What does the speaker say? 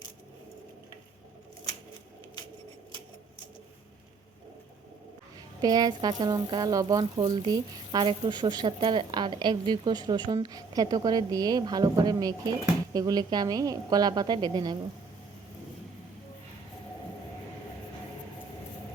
পেঁয়াজ, কাঁচা লঙ্কা, লবণ, হলদি আর একটু সর্ষের তেল আর 1-2 কোষ রসুন থেতো করে দিয়ে ভালো করে মেখে এগুলিকে আমি কলা পাতায় বেঁধে নেব।